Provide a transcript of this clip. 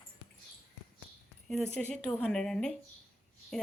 ఇది వచ్చేసి 200 అండి. ఇది.